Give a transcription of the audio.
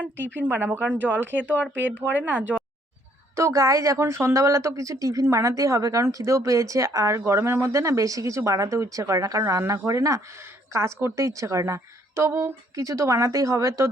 Tiffin বানাবো, কারণ জল খেয়ে তো আর পেট ভরে না জল। তো গাইজ এখন সন্ধ্যাবেলা তো কিছু টিফিন বানাতেই হবে, কারণ খিদেও পেয়েছে। আর গরমের মধ্যে না বেশি কিছু বানাতেও ইচ্ছে করে না, কারণ রান্নাঘরে না কাজ করতে ইচ্ছে করে না, তবু কিছু তো বানাতেই হবে। তো।